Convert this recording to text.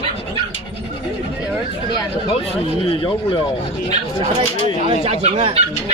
这会儿去练的。好去腰骨了，加斤啊！